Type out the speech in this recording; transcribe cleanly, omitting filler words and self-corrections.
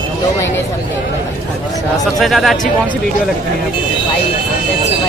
2 महीने से हम देख रहे हैं। अच्छा, सबसे ज़्यादा अच्छी कौन सी वीडियो लगती है आपको? भाई सबसे अच्छी।